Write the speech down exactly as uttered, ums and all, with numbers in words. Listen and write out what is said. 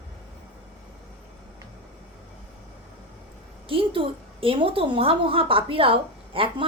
কিন্তু এমতো মহা মহা পাপীরাও একমাত্র।